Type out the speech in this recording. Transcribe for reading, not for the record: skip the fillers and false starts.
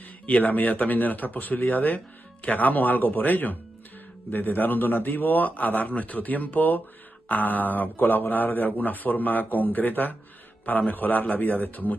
Y en la medida también de nuestras posibilidades, que hagamos algo por ellos. Desde dar un donativo a dar nuestro tiempo, a colaborar de alguna forma concreta para mejorar la vida de estos muchachos.